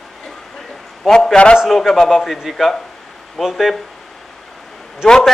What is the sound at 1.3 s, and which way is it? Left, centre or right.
Speech, left.